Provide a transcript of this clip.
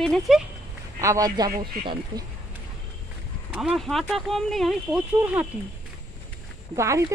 এনেছি, আবার যাবো ওষুধ আনতে। আমার হাঁটা কম নেই, আমি প্রচুর হাঁটি। গাড়িতে।